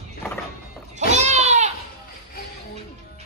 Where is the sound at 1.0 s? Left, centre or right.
Right.